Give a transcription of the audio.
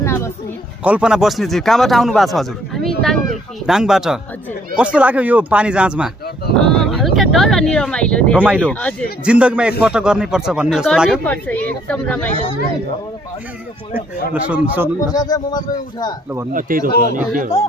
कल्पना बस्नेतजी, कहाँबाट आउनु भएको छ हजुर? हामी दाङदेखि। दाङबाट। कस्तो लाग्यो यो पानी जाँचमा? हल्का डर अनि रमाइलो। रमाइलो। जिन्दगीमा एकपल्ट गर्नै पर्छ भन्ने जस्तो लाग्यो? एकदम रमाइलो। ल सोध्नु ल भन्नु। त्यही त।